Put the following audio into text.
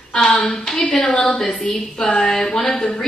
We've been a little busy, but one of the